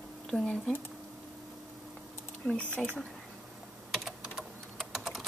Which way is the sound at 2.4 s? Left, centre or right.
Left.